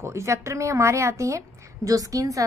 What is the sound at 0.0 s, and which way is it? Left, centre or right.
A woman's voice, right.